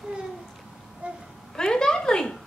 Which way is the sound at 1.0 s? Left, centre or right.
Right.